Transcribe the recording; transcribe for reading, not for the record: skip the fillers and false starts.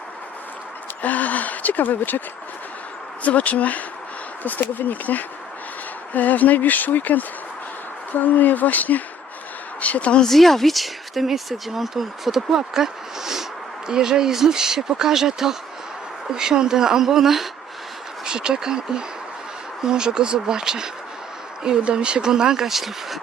Ciekawy byczek. Zobaczymy, co z tego wyniknie. W najbliższy weekend planuję właśnie się tam zjawić, w tym miejscu, gdzie mam tą fotopułapkę. Jeżeli znów się pokaże, to usiądę na ambonę, przyczekam i może go zobaczę. I uda mi się go nagrać lub